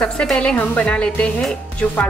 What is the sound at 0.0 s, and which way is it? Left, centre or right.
A woman's voice, centre.